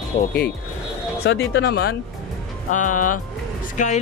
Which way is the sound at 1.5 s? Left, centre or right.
Left.